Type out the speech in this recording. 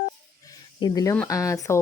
ഇതിലും.